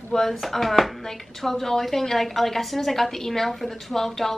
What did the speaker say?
Was like $12 thing, and like as soon as I got the email for the $12